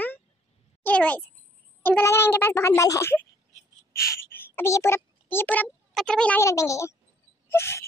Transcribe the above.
ये देखो गाइस, इनको लग रहा है इनके पास बहुत बल है। अभी ये पूरा पत्थर को हिला के रख देंगे ये।